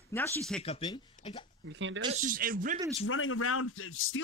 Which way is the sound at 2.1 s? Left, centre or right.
Right.